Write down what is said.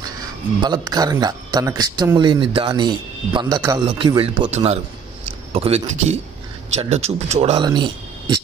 బలాత్కారంగా తనకిష్టం లేని దాని బంధకాల్లోకి వెళ్ళిపోతున్నారు. ఒక వ్యక్తికి చెడ్డ చూపు చూడాలని.